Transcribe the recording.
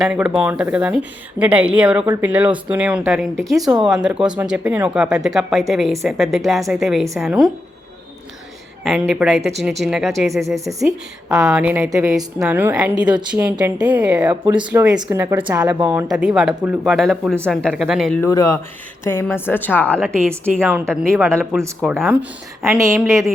కూడా బాగుంటుంది కదా అని. అంటే డైలీ ఎవరో ఒకరు పిల్లలు వస్తూనే ఉంటారు ఇంటికి. సో అందరి కోసం అని చెప్పి నేను ఒక పెద్ద కప్ అయితే పెద్ద గ్లాస్ అయితే వేసాను. అండ్ ఇప్పుడైతే చిన్న చిన్నగా చేసేసేసేసి నేనైతే వేస్తున్నాను. అండ్ ఇది వచ్చి ఏంటంటే పులుసులో వేసుకున్నా కూడా చాలా బాగుంటుంది. వడల పులుసు అంటారు కదా, నెల్లూరు ఫేమస్, చాలా టేస్టీగా ఉంటుంది వడల పులుసు కూడా. అండ్ ఏం లేదు.